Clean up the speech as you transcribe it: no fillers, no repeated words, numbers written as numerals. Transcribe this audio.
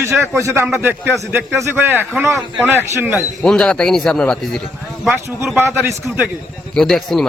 পুলিশে কইছে তো আমরা দেখতে আছি, দেখতে আছি কই এখনো কোনো অ্যাকশন নাই। কোন জায়গা থেকে নিছে আপনার বাতিজিরে? বা শুকুর বাজার স্কুল থেকে। কেউ দেখছেনি?